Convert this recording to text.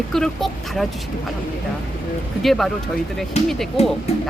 댓글을 꼭 달아주시기 바랍니다. 그게 바로 저희들의 힘이 되고.